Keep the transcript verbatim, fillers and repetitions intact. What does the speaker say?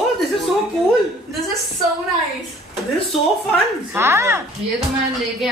Oh, this is so cool. This is so nice. This is so fun. हाँ, ये तो मैं लेके।